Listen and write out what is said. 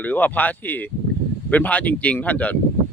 หรือว่าพระที่ เป็นพระจริง ๆ ท่านจะ